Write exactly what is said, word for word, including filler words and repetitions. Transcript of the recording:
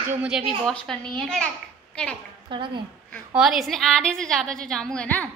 जो मुझे अभी वॉश करनी है। कड़क कड़क कड़क है। और इसने आधे से ज़्यादा जो जामू है ना।